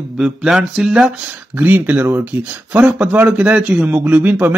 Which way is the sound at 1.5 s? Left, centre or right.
Right.